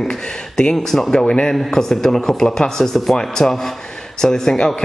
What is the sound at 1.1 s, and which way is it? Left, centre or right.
Speech, left.